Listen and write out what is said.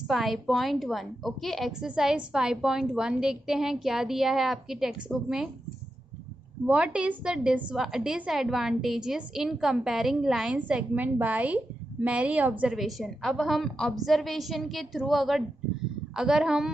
5.1। Okay, exercise 5.1 देखते हैं क्या दिया है आपकी टेक्स्ट बुक में। What is the disadvantages in comparing line segment by mere observation. अब हम ऑब्जर्वेशन के थ्रू अगर हम